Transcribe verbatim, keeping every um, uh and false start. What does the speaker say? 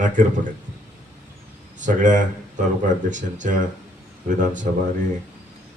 अखेरपर्यंत सगळ्या तालुका अध्यक्षांच्या विधानसभा आणि.